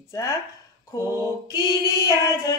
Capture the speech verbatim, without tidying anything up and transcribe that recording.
시작. 코끼리 아저씨.